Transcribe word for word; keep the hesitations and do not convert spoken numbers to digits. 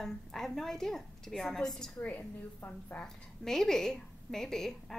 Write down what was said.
Um, I have no idea, to be honest. Simply to create a new fun fact. Maybe, maybe.